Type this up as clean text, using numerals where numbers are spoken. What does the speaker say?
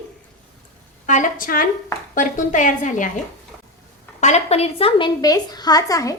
पालक छान परतून तयार झाले आहे. पालक पनीरचा मेन बेस हाच आहे.